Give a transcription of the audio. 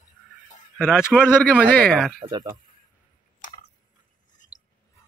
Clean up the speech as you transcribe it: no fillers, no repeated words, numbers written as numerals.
राजकुमार sir के मजे हैं यार।